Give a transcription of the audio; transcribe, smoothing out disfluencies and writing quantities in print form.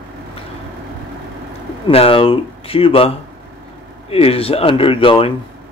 Now, Cuba is undergoing